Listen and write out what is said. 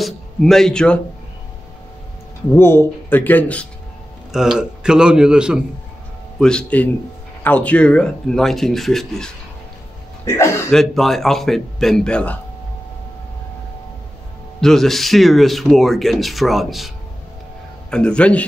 Major war against colonialism was in Algeria in the 1950s, led by Ahmed Ben Bella. There was a serious war against France, and eventually